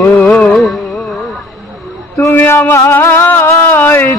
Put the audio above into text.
তুমি আমায়।